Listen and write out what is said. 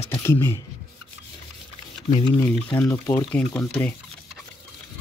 Hasta aquí me vine lijando porque encontré.